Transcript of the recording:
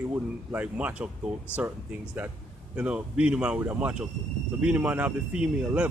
He wouldn't like match up to certain things that, you know, Beenie Man would have match up to. So Beenie Man have the female level.